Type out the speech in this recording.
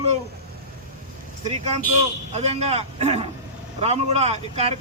శ్రీకాంత్, అదేవిధంగా రాములు కూడా ఈ కార్యక్రమం.